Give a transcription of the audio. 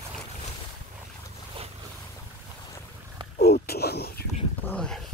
O to chodzi, proszę.